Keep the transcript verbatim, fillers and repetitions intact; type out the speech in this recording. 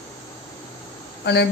અને.